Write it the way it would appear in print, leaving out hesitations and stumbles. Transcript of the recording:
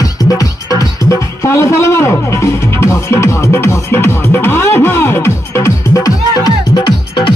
তালে তালে মারো। হায় হায়।